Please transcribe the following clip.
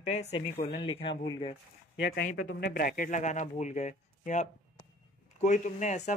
पे सेमीकोलन लिखना भूल गए, या कहीं पे तुमने ब्रैकेट लगाना भूल गए, या कोई तुमने ऐसा